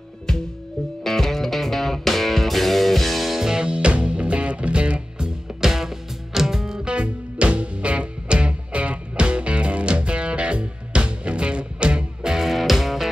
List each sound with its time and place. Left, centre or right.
0.3 s music: centre
3.3 s music: centre
5.6 s music: centre
6.9 s music: right; by 13.1 s centre